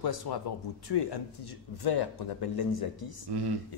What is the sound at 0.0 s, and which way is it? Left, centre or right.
Speech, left.